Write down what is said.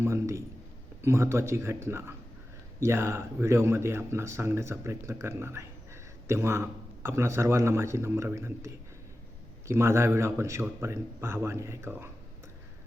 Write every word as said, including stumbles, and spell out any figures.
संबंधी महत्त्वाची घटना या व्हिडिओमध्ये आपणास सांगण्याचा प्रयत्न करणार आहे. तेव्हा आपणा सर्वांना माझी नम्र विनंती की माझा व्हिडिओ आपण शेवटपर्यंत पाहावा आणि ऐकावा.